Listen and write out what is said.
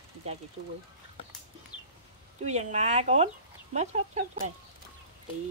ចាគេជួយជួយយ៉ាងណាកូនមកឈប់ឈប់។ 2។